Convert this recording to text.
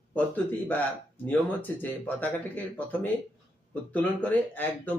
পদ্ধতি বা নিয়ম হচ্ছে যে পতাকাটাকে প্রথমে উত্তোলন করে একদম।